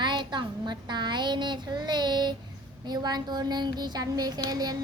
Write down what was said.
ต้องมาตายในทะเล มีวาฬตัวหนึ่งที่ฉันไม่เคยเรียน